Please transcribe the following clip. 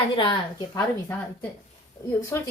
아니라 이렇게 발음 이상한, 솔직히.